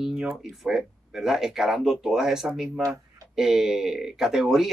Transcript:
Y fue, ¿verdad?, escalando todas esas mismas categorías.